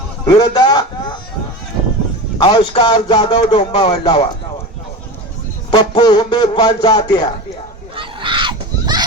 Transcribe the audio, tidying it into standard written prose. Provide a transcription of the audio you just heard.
विरुद्ध आविष्कार जाधव डोंबा वडलावा. पप्पू हुंबे पंच आत्या.